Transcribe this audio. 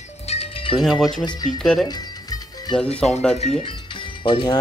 तो यहाँ वॉच में स्पीकर है जहाँ से साउंड आती है, और यहाँ।